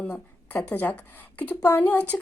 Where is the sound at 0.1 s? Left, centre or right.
Left.